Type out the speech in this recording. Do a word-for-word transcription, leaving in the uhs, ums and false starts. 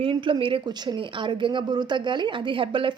మీ ఇంట్లో మీరే కూర్చొని ఆరోగ్యంగా బరువు తగ్గాలి, అది హెర్బల్ లైఫ్.